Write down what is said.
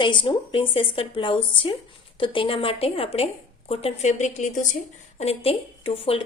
સાઇઝનું princess cut blouse છે, તો તેના માટે આપણે કોટન ફેબ્રિક લીધું છે અને તે ટુ ફોલ્ડ.